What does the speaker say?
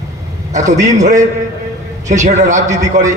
এতদিন ধরে সে সেটা রাজনীতি করে।